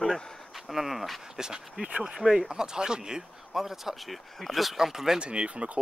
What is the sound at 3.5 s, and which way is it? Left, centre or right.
Speech, centre.